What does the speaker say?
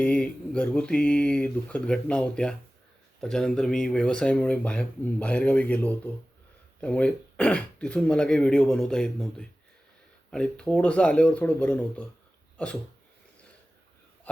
घरगुती दुःखद घटना होत्या. त्याच्यानंतर मी व्यवसायामुळे बाहेरगावी गेलो होतो, त्यामुळे तिथून मला काही व्हिडिओ बनवता येत नव्हते आणि थोडंसं आल्यावर थोडं बरं नव्हतं. असो.